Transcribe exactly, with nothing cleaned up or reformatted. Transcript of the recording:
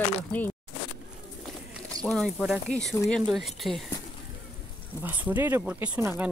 A los niños. Bueno, y por aquí subiendo este basurero, porque es una